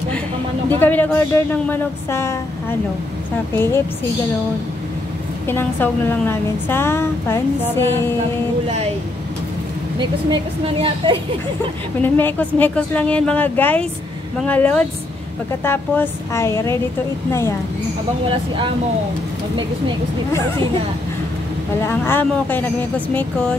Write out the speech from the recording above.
Hindi kami nag-order ng manok sa ano, sa KFC, gano'n. Pinangsahog na lang namin sa pansit. Sarap, daming gulay. Mekos-mekos na ni ate. Minamekos-mekos lang yan mga guys, mga lods. Pagkatapos ay ready to eat na yan. Habang wala si Amo, magmekos-mekos dito sa kusina. Wala ang amo, kaya nagmekos-mekos.